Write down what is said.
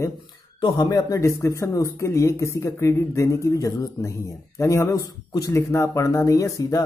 तो हमें अपने डिस्क्रिप्शन में उसके लिए किसी का क्रेडिट देने की भी जरूरत नहीं है, यानी हमें उस कुछ लिखना पढ़ना नहीं है, सीधा।